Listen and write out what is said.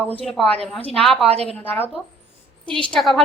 বলছিল পাওয়া যাবে না, আমি বলছি না পাওয়া যাবে না, দাঁড়াও তো, 30 টাকা।